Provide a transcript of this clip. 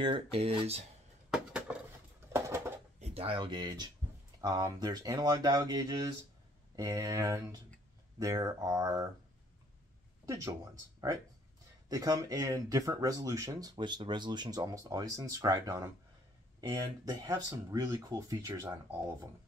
Here is a dial gauge. There's analog dial gauges and there are digital ones, all right? They come in different resolutions, which the resolution's almost always inscribed on them, and they have some really cool features on all of them.